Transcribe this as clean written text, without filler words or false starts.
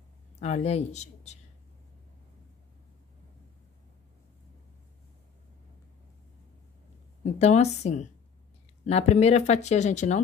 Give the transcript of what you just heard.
Olha aí, gente. Então, assim, na primeira fatia a gente não